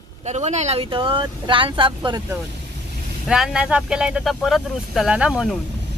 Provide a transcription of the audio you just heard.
सर्व नाही लावित, रान साफ करत. रान नाही साफ केला तर परत रुजतला ना म्हणून.